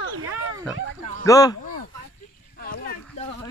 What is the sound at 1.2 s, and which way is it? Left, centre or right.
Speech, centre.